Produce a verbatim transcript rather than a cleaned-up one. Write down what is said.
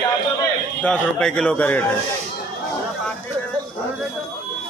दस रुपये किलो का रेट है।